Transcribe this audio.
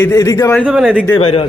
এদিক দিয়ে বাইরে দেবে না এদিক দিয়ে বাইরে?